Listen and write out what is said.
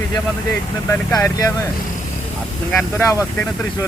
വിജയൻ വന്ന് ജയിക്കുന്നുണ്ടായാലും കാര്യമില്ലാന്ന്. അങ്ങനത്തെ ഒരു അവസ്ഥയാണ് തൃശ്ശൂർ.